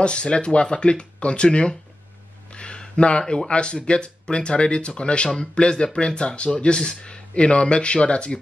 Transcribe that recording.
Once you select Wi-Fi, click continue. Now it will ask you get printer ready to connection, place the printer. So this is, you know, make sure that you